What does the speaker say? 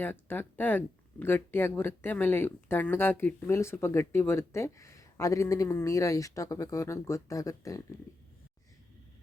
ಆಗ್ತಾ ಆಗ್ತಾ ಗಟ್ಟಿಯಾಗಿ ಬರುತ್ತೆ. ಆಮೇಲೆ ತಣ್ಣಗಾಗಿ ಇಟ್ಟ ಮೇಲೆ ಸ್ವಲ್ಪ ಗಟ್ಟಿ ಬರುತ್ತೆ. ಆದ್ದರಿಂದ ನಿಮಗೆ ನೀರು ಎಷ್ಟು ಹಾಕೋಬೇಕು ಅನ್ನೋದು ಗೊತ್ತಾಗುತ್ತೆ.